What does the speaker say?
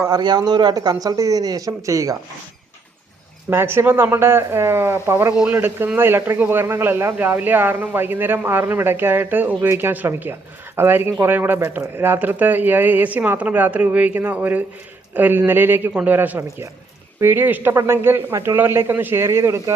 അറിയാവുന്നവരുമായിട്ട് consult ചെയ്തതിന് ശേഷം ചെയ്യുക. മാക്സിമം നമ്മുടെ പവർ കൂടുതലെടുക്കുന്ന ഇലക്ട്രിക് ഉപകരണങ്ങളെല്ലാം രാവിലെ 6-നും വൈകുന്നേരം 6-നും ഇടയ്ക്കായിട്ട് ഉപയോഗിക്കാൻ ശ്രമിക്കുക. അതായിരിക്കും കുറേയും കൂടെ ബെറ്റർ. രാത്രിത്തെ AC മാത്രം രാത്രി ഉപയോഗിക്കുന്ന ഒരു നിലയിലേക്ക് കൊണ്ടുവരാൻ ശ്രമിക്കുക. വീഡിയോ ഇഷ്ടപ്പെട്ടെങ്കിൽ മറ്റുള്ളവരിലേക്കൊന്ന് ഷെയർ ചെയ്ത് കൊടുക്കുക.